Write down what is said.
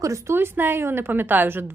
Користуюсь нею, не пам'ятаю вже.